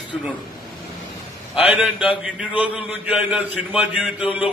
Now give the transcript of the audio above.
ఆయన నాకు ఇన్ని రోజుల నుంచి ఆయన సినిమా జీవితంలో.